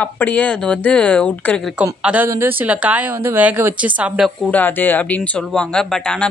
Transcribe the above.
அப்படியே அது வந்து உட்கரிக்கும். அதாவது வந்து சில காயை வந்து வேக வச்சு சாப்பிடக்கூடாது அப்படின்னு சொல்லுவாங்க. பட் ஆனால்